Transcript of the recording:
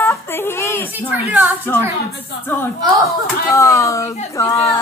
Off the heat. She turned it off. She turned it off. It's stuck. Oh, God.